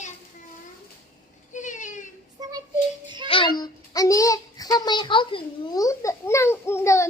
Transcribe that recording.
สวัสดีค่ะอันนี้ทำไมเขาถึง นั่งเดิน